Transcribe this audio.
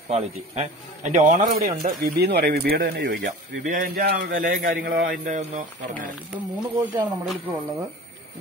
Quality. അതിന്റെ owner ഇവിടെയുണ്ട്, വിബി എന്ന് പറയും. വിബിയോട് തന്നെ ചോദിക്കാം. വിബി, അതിന്റെ ആ വിലയും കാര്യങ്ങളോ അതിന്റെ ഒന്ന് പറഞ്ഞു. ഇപ്പൊ 3 ക്വാളിറ്റിയാണ് നമ്മുടെ ഇപ്പോൾ ഉള്ളത്.